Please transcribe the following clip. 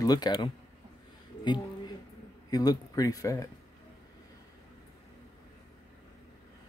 Look at him. He looked pretty fat.